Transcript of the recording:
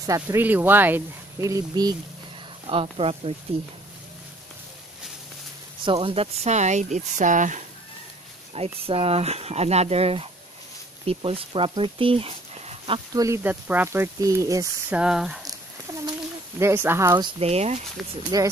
That really wide, really big property. So on that side, it's another people's property. Actually, that property is there is a house there. There is.